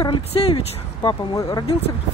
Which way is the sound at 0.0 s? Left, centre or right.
Left.